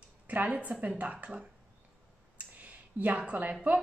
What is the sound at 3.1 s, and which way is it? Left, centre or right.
Speech, right.